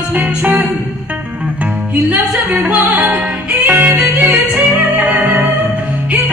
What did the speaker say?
Me true. He loves everyone, even you too. He